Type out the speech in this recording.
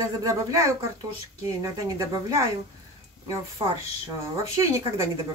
Добавляю картошки, иногда не добавляю в фарш. Вообще я никогда не добавляю.